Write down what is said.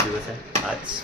दिवस आहे आज.